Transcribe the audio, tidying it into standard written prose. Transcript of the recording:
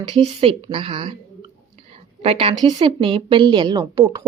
ที่10นะคะ รายการที่10นี้เป็นเหรียญหลวงปู่ท